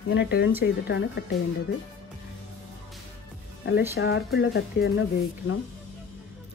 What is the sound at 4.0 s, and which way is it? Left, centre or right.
Speech, left.